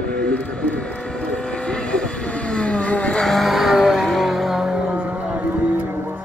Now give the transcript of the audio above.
Le capot.